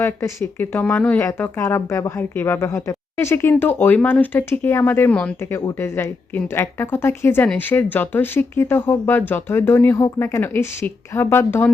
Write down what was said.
একটা শিক্ষিত মানুষ এত খারাপ ব্যবহার কিভাবে হতে। শেষে কিন্তু ওই মানুষটা ঠিকই আমাদের মন থেকে উঠে যায়। কিন্তু একটা কথা কি জানেন, সে যতই শিক্ষিত হোক বা যতই ধনী হোক না কেন, এই শিক্ষা বা ধন।